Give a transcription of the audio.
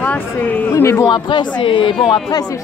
C'est... Oui, mais bon, après, c'est.